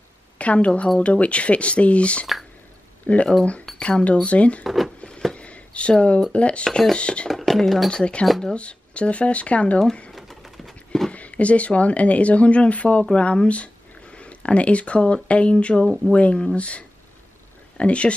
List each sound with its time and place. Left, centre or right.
0.4 s a woman's voice: left
4.6 s speech: centre
5.3 s a sound: left
6.3 s speech: left
7.2 s speech: centre
7.9 s speech: centre
10.1 s a sound: centre
11.1 s speech: left